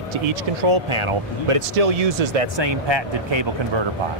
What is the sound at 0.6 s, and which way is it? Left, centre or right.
Speech, right.